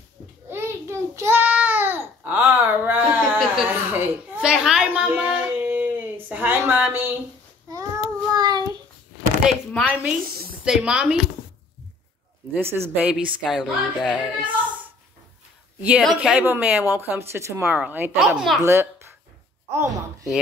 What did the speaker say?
All right. Say hi, Mama. Yay. Say hi, Mommy. Say mommy. Say mommy. This is baby Skylar, you guys. Yeah, the cable man won't come to tomorrow. Ain't that a blip? Oh my.